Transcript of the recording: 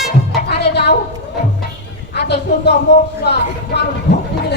আরে যাও, এত সুন্দর মুখ মানুষ ভক্তি।